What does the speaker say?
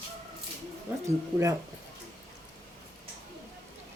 มาถือกูแล้ว